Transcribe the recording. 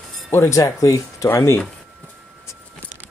What exactly do I mean?